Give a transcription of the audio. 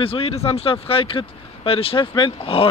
Wieso jede Samstag frei kriegt, weil der Chef meint, oh,